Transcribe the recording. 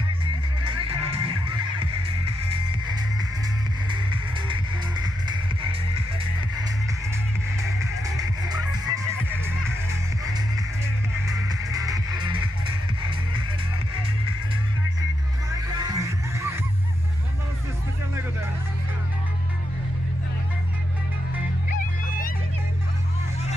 Mam dla was coś specjalnego teraz.